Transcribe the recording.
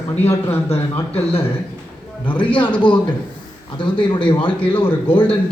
பணியாற்ற அந்த நாட்களில் நிறைய அனுபவங்கள். அது வந்து என்னுடைய வாழ்க்கையில் ஒரு கோல்டன்.